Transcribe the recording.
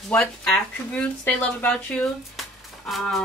What attributes they love about you.